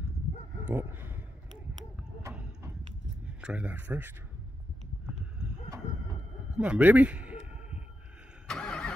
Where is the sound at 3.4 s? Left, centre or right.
Centre.